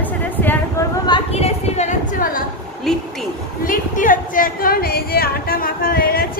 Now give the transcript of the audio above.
সাথে শেয়ার করবো। মা কি রেসিপি বানাচ্ছে বলো? লিট্টি। লিট্টি হচ্ছে এখন। এই যে আটা মাখা হয়ে গেছে।